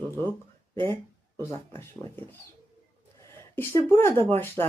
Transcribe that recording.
Ve uzaklaşma gelir. İşte burada başlar.